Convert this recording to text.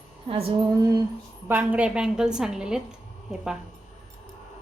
अजून बांगड्या, बँगल्स आणलेले आहेत. हे पहा.